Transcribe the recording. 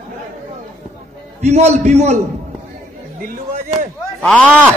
Bimal, Bimal.